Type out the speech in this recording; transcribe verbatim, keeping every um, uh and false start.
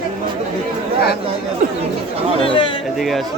এদিকে আসেন।